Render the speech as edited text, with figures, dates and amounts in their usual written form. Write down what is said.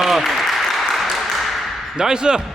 나이스.